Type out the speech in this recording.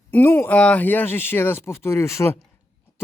Ну, а я ж ще раз повторюю, що.